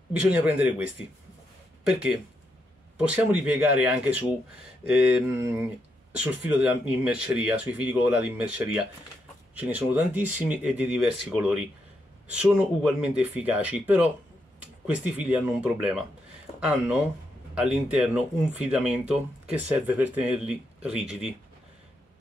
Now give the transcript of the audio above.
Bisogna prendere questi, perché possiamo ripiegare anche sul filo in merceria, sui fili colorati in merceria. Ce ne sono tantissimi e di diversi colori. Sono ugualmente efficaci, però questi fili hanno un problema. Hanno all'interno un filamento che serve per tenerli rigidi.